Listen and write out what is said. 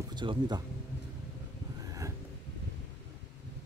붙여갑니다.